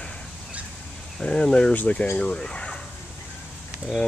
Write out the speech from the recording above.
And there's the kangaroo. And